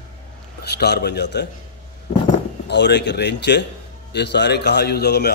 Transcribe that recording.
Star बन जाता है। और एक रेंच है। ये सारे कहाँ यूज़ होगा मैं।